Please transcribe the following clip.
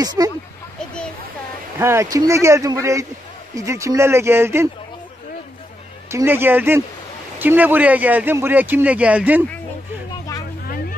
İsmin? Edil. Ha, kimle geldin buraya? İdil, kimlerle geldin? Kimle geldin? Kimle buraya geldin? Buraya kimle geldin? Anne kimle geldin?